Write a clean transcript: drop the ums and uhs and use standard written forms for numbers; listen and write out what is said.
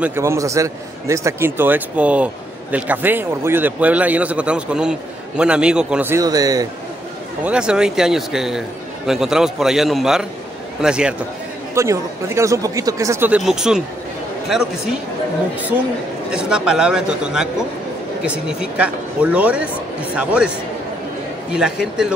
Que vamos a hacer de esta quinto expo del café, Orgullo de Puebla, y nos encontramos con un buen amigo conocido de como de hace 20 años que lo encontramos por allá en un bar. No es cierto. Toño, platícanos un poquito, ¿qué es esto de Muxun? Claro que sí, Muxun es una palabra en totonaco que significa olores y sabores, y la gente lo